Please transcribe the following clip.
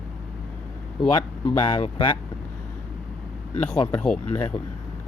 วัดบางพระ นครปฐมนะครับผม